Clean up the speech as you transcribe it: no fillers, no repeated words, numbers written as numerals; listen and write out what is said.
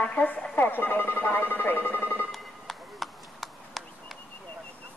Bacchus 3853.